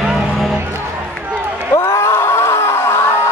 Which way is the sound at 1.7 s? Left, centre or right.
Left.